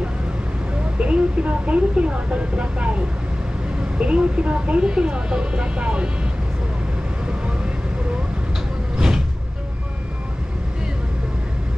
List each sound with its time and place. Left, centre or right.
0.9 s speech: right
4.0 s speech: right
8.9 s vehicle: centre